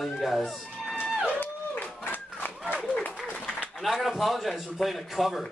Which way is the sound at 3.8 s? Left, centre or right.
Centre.